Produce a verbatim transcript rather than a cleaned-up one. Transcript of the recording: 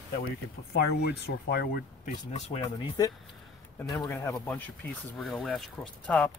That way we can put firewood, store firewood facing this way underneath it. And then we're gonna have a bunch of pieces we're gonna lash across the top.